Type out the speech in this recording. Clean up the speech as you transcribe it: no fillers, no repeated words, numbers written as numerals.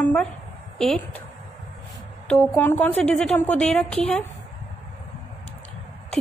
Number 8। तो कौन कौन से डिजिट हमको दे रखी है?